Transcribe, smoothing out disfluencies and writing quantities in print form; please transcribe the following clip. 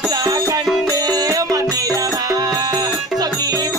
கண்ணு மந்திரமா சொக்கி.